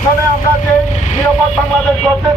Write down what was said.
আমরা যে নিরাপদ বাংলাদেশ গড়তে।